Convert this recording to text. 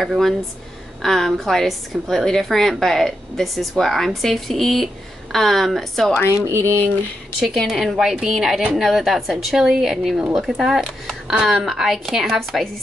Everyone's colitis is completely different, but this is what I'm safe to eat. So I'm eating chicken and white bean. I didn't know that that said chili. I didn't even look at that. I can't have spicy